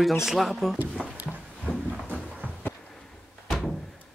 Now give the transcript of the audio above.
Dan slapen.